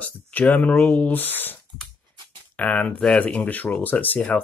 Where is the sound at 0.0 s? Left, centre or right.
Centre.